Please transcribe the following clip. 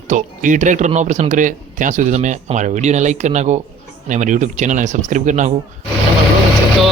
તો એ ટ્રેક્ટરનું ઓપરેશન કરે ત્યાં સુધી તમે અમારા વિડીયોને લાઈક કરી નાખો અને અમારી યુટ્યુબ ચેનલને સબસ્ક્રાઈબ કરી નાખો. તો.